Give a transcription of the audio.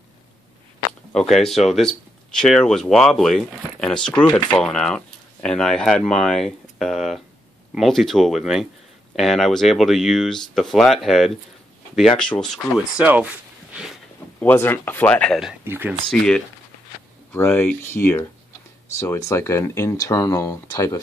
Okay, so this chair was wobbly and a screw had fallen out, and I had my multi-tool with me, and I was able to use the flathead. The actual screw itself wasn't a flathead. You can see it right here. So it's like an internal type of